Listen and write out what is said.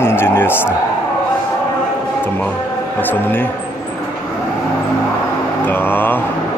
Engineers na. Tama, asa ni. Ta.